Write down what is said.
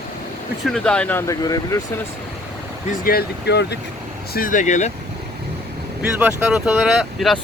Üçünü de aynı anda görebilirsiniz. Biz geldik gördük. Siz de gelin. Biz başka rotalara biraz